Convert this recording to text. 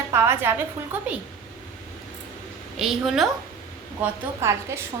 পাওয়া যাবে ফুলকপি? এই হলো গতকালকে।